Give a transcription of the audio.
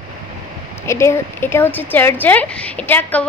এটা হচ্ছে চার্জার, এটা।